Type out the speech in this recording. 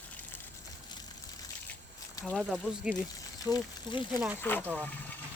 Hava da buz gibi. Soğuk. Bugün fena soğuk hava.